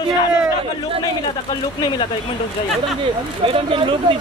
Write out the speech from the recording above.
कल लुक नहीं मिला था, कल लुक नहीं मिला था। एक मिनट रुक जाइए। मैडम जी, लुक।